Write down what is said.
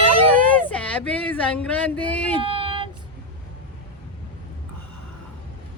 Happy Sankranti.